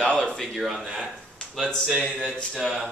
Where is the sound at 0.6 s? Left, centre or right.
Centre.